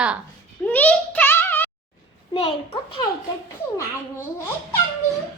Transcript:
मीठा। मेरे को टाइगर खिलानी है।